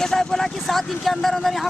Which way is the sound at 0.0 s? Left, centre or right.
Centre.